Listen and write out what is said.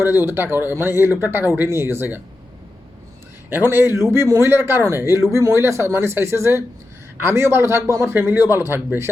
দিয়ে ওদের টাকা, মানে এই লোকটা টাকা উঠে নিয়ে গেছে গা। এখন এই লুবি মহিলার কারণে, এই লুবি মহিলা মানে চাইছে যে আমিও ভালো থাকবো, আমার ফ্যামিলিও ভালো থাকবে। সে